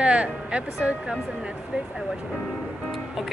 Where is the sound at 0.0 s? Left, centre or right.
Right.